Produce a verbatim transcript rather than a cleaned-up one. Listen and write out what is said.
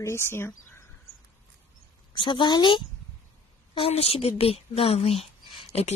Blessé, hein. Ça va aller? Ah, monsieur bébé, bah oui. Et puis